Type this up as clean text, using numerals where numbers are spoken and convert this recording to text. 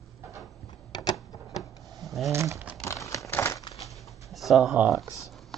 Man, I saw Hawks.